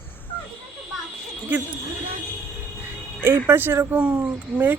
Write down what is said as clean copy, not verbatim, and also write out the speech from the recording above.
এই পাশে এরকম মেঘ।